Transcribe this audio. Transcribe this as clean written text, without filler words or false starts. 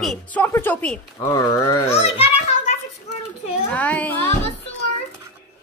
Swampert's OP. All right. Oh, we got a holographic Squirtle too. Nice. Bulbasaur.